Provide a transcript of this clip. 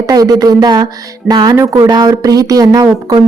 ಇದ್ದಿದ್ರಿಂದ ನಾನು ಕೂಡ ಅವ್ರ ಪ್ರೀತಿಯನ್ನ ಒಪ್ಕೊಂಡು.